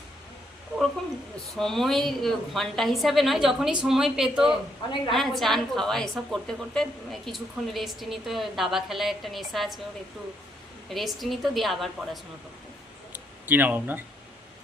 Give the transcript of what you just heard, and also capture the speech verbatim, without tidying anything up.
ওরকম সময় ঘন্টা হিসাবে নয়, যখনই সময় পেত, হ্যাঁ, চান খাওয়া এসব করতে করতে কিছুক্ষণ রেস্ট নিত। দাবা খেলায় একটা নেশা আছে ওর, একটু রেস্ট নিত, দিয়ে আবার পড়াশোনা করতো। কী নাম আপনার?